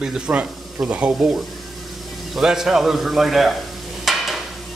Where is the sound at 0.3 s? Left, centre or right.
Centre.